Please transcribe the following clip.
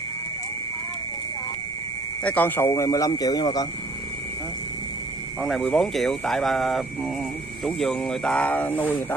Cái con xù này 15 triệu nha bà con. Đó. Con này 14 triệu, tại bà chủ vườn người ta nuôi người ta.